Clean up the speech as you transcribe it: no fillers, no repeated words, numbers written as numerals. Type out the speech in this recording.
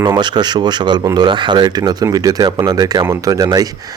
নমস্কার, শুভ সকাল বন্ধুরা। আরও একটি নতুন ভিডিওতে আপনাদেরকে আমন্ত্রণ জানাই।